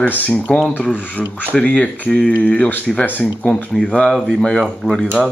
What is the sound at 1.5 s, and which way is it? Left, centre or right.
Speech, left.